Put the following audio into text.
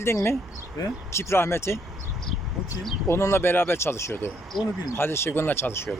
Bildin mi? He? Kipri Ahmet'i. O kim? Onunla beraber çalışıyordu. Onu bilmiyorum. Halil Şıvgın'la çalışıyordu.